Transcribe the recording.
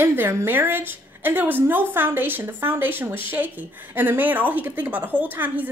In their marriage, and there was no foundation. The foundation was shaky. And the man, all he could think about the whole time he's